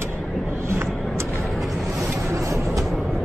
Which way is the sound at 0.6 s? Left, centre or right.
Right.